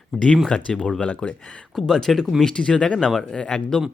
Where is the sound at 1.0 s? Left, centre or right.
Left.